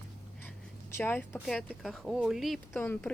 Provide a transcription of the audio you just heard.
Чай в пакетиках. О, Ліптон.